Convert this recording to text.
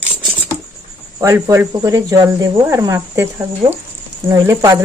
অল্প অল্প করে জল দেব আর মাখতে থাকবো, নইলে পাতলা।